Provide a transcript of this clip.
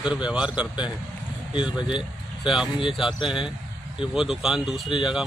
दुर्व्यवहार करते हैं। इस वजह से हम ये चाहते हैं कि वो दुकान दूसरी जगह।